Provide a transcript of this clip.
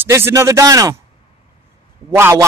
There's another dino. Wow, wow.